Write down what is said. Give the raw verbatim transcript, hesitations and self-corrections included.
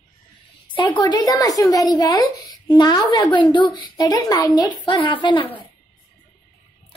So I coated the mushroom very well. Now we are going to let it marinate for half an hour.